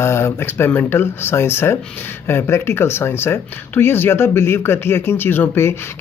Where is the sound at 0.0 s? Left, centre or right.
Left.